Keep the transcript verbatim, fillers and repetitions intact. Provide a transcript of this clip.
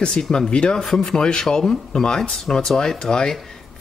Sieht man wieder fünf neue Schrauben. Nummer eins, Nummer zwei, drei,